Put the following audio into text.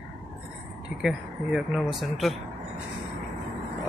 ठीक है, ये अपना बस सेंटर।